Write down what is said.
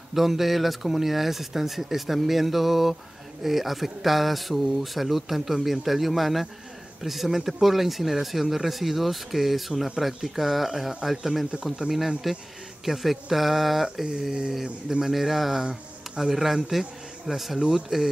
Donde las comunidades están viendo afectada su salud tanto ambiental y humana, precisamente por la incineración de residuos, que es una práctica altamente contaminante que afecta de manera aberrante la salud.